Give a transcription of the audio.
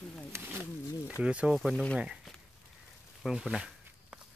ถือโซ่เพิ่นดูแม่ เบิ่งพุ่นน่ะ